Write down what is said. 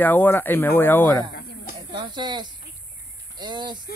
Ahora y me voy ahora. Entonces, es.